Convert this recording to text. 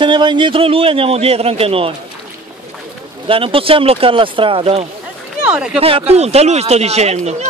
Se ne va indietro lui, andiamo dietro anche noi. Dai, non possiamo bloccare la strada. È il signore che Appunto, a lui sto dicendo.